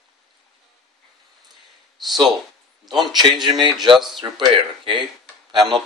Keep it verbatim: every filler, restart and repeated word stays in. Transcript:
So, don't change me, just repair, okay? I'm not.